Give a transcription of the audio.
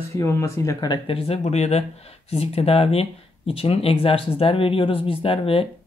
Olmasıyla karakterize. Buraya da fizik tedavi için egzersizler veriyoruz bizler ve